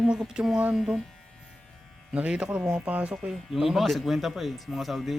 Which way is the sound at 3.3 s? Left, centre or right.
Centre.